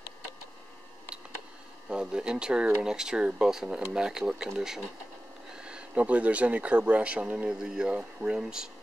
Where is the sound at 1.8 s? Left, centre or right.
Centre.